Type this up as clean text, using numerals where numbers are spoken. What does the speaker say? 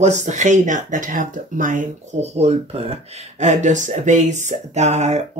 Was degene dat heeft mij geholpen. Dus wees daar.